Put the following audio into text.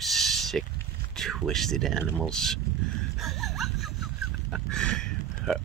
Sick, twisted animals.